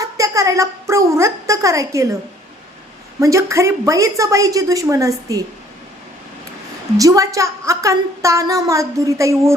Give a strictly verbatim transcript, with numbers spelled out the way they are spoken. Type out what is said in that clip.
हत्या करायला प्रवृत्त कराय केलं. म्हणजे खरी बाईच बाईची दुश्मन असते. जीवाच्या आकांतानं माधुरीताई.